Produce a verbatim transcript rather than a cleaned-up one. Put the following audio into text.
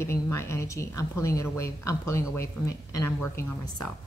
Giving my energy, I'm pulling it away, I'm pulling away from it, and I'm working on myself.